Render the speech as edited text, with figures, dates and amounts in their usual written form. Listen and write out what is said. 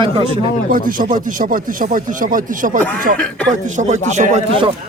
3500, 3500, 3500, 3500, 3500, 3500, 3500, 3500।